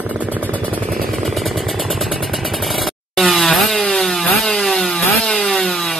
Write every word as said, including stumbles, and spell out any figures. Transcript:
(no speech)